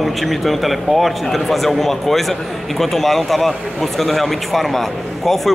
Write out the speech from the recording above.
Um time tentando teleporte, tentando fazer alguma coisa, enquanto o Marlon estava buscando realmente farmar. Qual foi o